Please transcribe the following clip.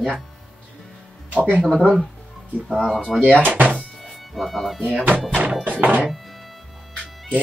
Oke teman-teman, kita langsung aja ya alat-alatnya ya untuk unboxingnya. Oke.